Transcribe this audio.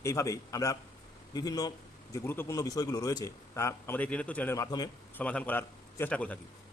এইভাবেই আমরা বিভিন্ন যে গুরুত্বপূর্ণ বিষয়গুলো রয়েছে তা আমাদের ত্রিনেত্র চ্যানেলের মাধ্যমে সমাধান করার চেষ্টা করে থাকি।